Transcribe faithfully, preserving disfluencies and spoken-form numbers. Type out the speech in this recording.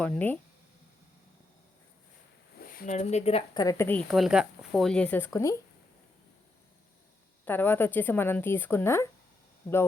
అండి. నడుము దగ్గర కరెక్ట్గా ఈక్వల్గా ఫోల్డ్ చేసేసుకుని తర్వాత వచ్చేసి మనం తీసుకున్న బ్లౌజ్.